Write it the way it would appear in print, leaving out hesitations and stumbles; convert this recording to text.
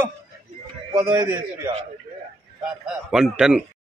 15 HP. 110.